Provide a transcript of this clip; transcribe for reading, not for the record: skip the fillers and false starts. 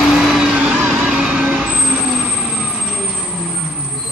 (no speech)